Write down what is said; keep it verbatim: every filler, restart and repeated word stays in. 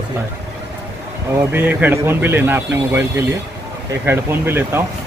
और अभी एक हेडफोन भी लेना है अपने मोबाइल के लिए, एक हेडफोन भी लेता हूँ।